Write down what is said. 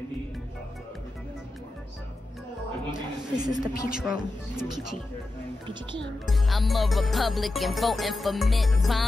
This is the peach room. It's peachy. Peachy keen. I'm a Republican voting for Mitt Romney.